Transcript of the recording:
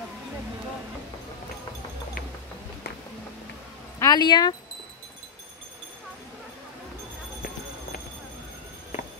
Alia.